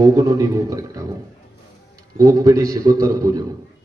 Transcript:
ગોગનો દીવો પ્રગટાવો. ગોગ પેઢી શિકોતર પૂજો.